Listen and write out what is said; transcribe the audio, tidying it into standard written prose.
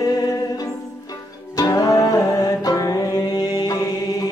That grace.